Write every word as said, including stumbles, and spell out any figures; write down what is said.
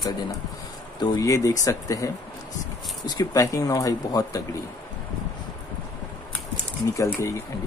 कर देना। तो ये देख सकते हैं, इसकी पैकिंग ना भाई बहुत तगड़ी है, निकलते ही।